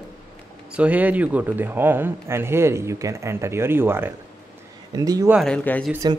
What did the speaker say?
So here you go to the home and here you can enter your URL. In the URL guys, you